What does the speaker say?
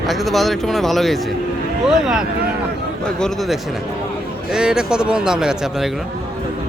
আজকে তো বাজার একটু মনে হয় ভালো গেছে। ওই গরু তো দেখছি না। এটা কত পর্যন্ত দাম লাগাচ্ছে আপনার এগুলো?